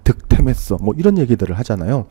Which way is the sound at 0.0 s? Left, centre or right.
Right.